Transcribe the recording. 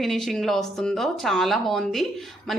ఫినిషింగ్లో వస్తుందో, చాలా బాగుంది. మనకి.